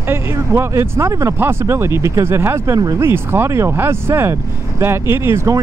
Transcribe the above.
Well, it's not even a possibility because it has been released. Claudio has said that it is going